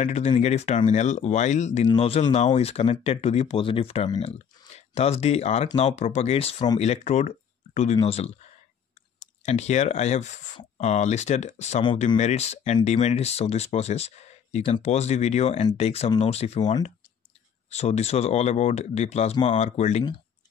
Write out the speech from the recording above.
To the negative terminal, while the nozzle now is connected to the positive terminal. Thus the arc now propagates from electrode to the nozzle. And here I have listed some of the merits and demerits of this process. You can pause the video and take some notes if you want. So this was all about the plasma arc welding.